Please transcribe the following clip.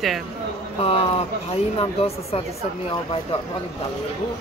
Pa imam dosta sad mi volim Dalilu.